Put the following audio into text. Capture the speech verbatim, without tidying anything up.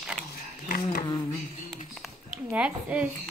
Mm. Next is